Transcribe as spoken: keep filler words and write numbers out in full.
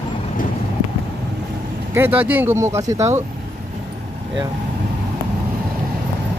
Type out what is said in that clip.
Oke, itu aja yang gue mau kasih tahu. Ya.